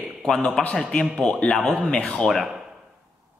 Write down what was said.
Cuando pasa el tiempo, la voz mejora.